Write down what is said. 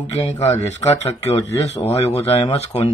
ご機嫌いかがですか？チャッキョウジです。おはようございます。こんに